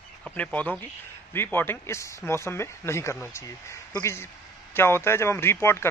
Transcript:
अपने पौधों की रीपॉटिंग इस मौसम में नहीं करना चाहिए, क्योंकि क्या होता है जब हम रीपॉट